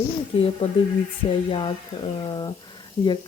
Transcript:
Подивіться, як.